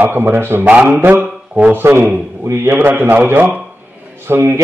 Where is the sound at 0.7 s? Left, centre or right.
Right.